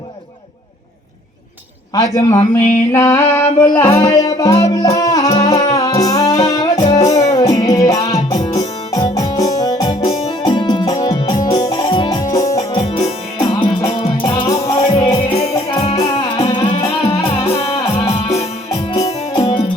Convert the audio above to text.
આજ મમ્મી ના બોલાય બાબલા આવજો રે આજ. આવજો.